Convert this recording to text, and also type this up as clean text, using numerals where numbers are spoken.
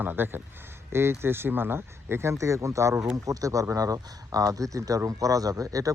দেখেন এই যে সীমানা, এখান থেকে কিন্তু আরও রুম করতে পারবেন, আরও 2-3টা রুম করা যাবে। এটা।